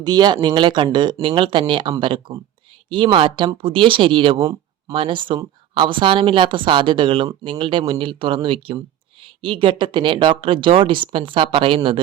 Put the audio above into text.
പുതിയ നിങ്ങളെ കണ്ട് നിങ്ങൾ തന്നെ അമ്പരക്കും. ഈ മാറ്റം പുതിയ ശരീരവും മനസ്സും അവസാനമില്ലാത്ത സാധ്യതകളും നിങ്ങളുടെ മുന്നിൽ തുറന്നുവെക്കും. ഈ ഘട്ടത്തിനെ ഡോക്ടർ ജോ ഡിസ്പെൻസ പറയുന്നത്.